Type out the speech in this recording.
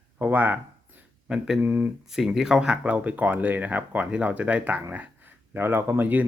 เพราะว่า มันเป็นสิ่งที่เขาหักเราไปก่อนเลยนะครับ ก่อนที่เราจะได้ตังค์นะ แล้วเราก็มายื่น